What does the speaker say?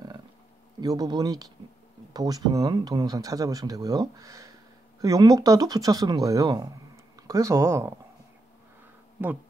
이 부분이 보고 싶으면 동영상 찾아보시면 되고요. 욕먹다도 붙여 쓰는 거예요. 그래서 뭐.